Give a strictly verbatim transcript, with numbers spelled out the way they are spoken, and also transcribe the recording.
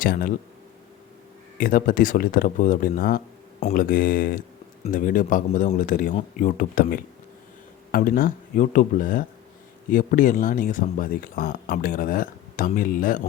Channel எதை பற்றி சொல்லித்தரப்போகுது அப்படின்னா, உங்களுக்கு இந்த வீடியோ பார்க்கும்போது உங்களுக்கு தெரியும், யூடியூப் தமிழ் அப்படின்னா யூடியூப்பில் எப்படியெல்லாம் நீங்கள் சம்பாதிக்கலாம் அப்படிங்கிறத தமிழில்.